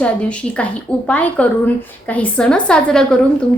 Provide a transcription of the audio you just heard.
दिवशी काही उपाय करून, काही सण साजरा करून.